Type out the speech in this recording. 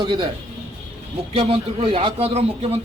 ಹೋಗಿದೆ. ಮುಖ್ಯಮಂತ್ರಿಗಳು ಯಾಕಾದ್ರೂ ಮುಖ್ಯಮಂತ್ರಿ.